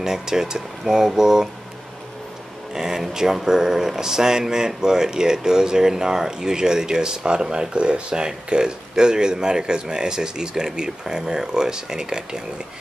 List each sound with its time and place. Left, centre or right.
0.0 s speech: centre
2.7 s speech: centre